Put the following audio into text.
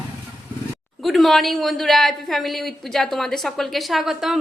Good morning বন্ধুরা, happy family with পূজা তোমাদের সকলকে স্বাগতম।